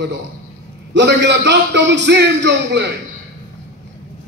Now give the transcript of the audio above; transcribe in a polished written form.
Ka doh. Lada ngi la dap da U Mynsiem jong U Blei.